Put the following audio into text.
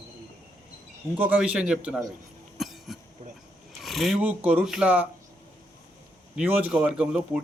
ఇంకొక విషయం చెప్తున్నారు, నీవు కోరుట్ల నియోజకవర్గంలో పోటీ.